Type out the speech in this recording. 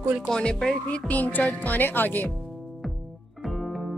बिल्कुल कोने पर ही, 3-4 दुकानें आगे।